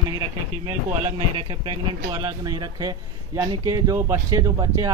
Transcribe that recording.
नहीं रखे, फीमेल को अलग नहीं रखे, प्रेग्नेंट को अलग नहीं रखे, यानी कि जो बच्चे।